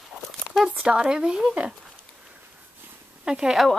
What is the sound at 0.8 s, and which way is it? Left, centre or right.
Speech, centre.